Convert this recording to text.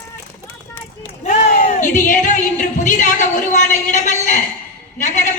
இது ஏதோ இன்று புதிதாக உருவான இடமல்ல. நகரம்.